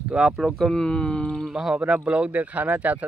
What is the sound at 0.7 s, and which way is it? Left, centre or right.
Speech, left.